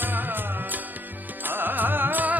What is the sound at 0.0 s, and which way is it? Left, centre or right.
Music, right.